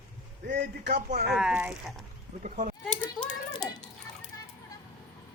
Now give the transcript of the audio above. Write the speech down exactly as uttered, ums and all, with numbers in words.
ए ती काप. काय करा. रुपये खाऊ. त्याच्या तोंडाला.